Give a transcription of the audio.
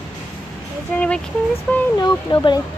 Is there anybody coming this way? Nope, nobody.